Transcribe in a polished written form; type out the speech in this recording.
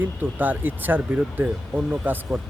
কিন্তু তার ইচ্ছার বিরুদ্ধে অন্য কাজ করতে।